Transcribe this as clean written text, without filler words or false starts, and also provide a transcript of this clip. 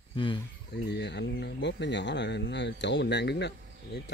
Ừ. Tại vì anh bóp nó nhỏ là nó, chỗ mình đang đứng đó.